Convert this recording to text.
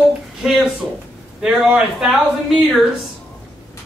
Cancel. There are 1,000 meters.